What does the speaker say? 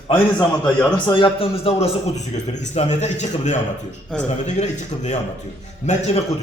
Aynı zamanda yarım saat yaptığımızda orası Kudüs'ü gösteriyor. İslamiyet'te iki kıbleyi anlatıyor. Evet. İslamiyet'e göre iki kıbleyi anlatıyor. Mekke ve Kudüs.